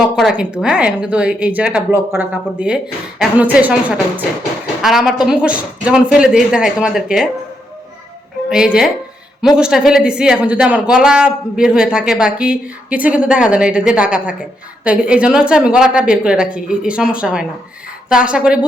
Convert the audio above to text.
Block করা কিন্তু, হ্যাঁ, এখন কিন্তু এই জায়গাটা ব্লক করা কাপড় দিয়ে, এখন হচ্ছে এই সমস্যাটা হচ্ছে। আর আমার তো মুখোশ যখন ফেলে দিই, দেখাই তোমাদেরকে, এই যে মুখোশটা ফেলে দিছি, এখন যদি আমার গলা বের হয়ে থাকে বা কি কিছু কিন্তু দেখা যায় না, এটা দিয়ে ঢাকা থাকে, তো এই জন্য হচ্ছে আমি গলাটা বের করে রাখি, এই সমস্যা হয় না। তো আশা করি।